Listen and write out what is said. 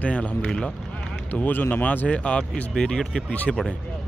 हैं अल्हम्दुलिल्लाह। तो वो जो नमाज़ है आप इस बैरिकेड के पीछे पढ़ें।